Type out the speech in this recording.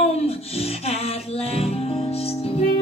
At last.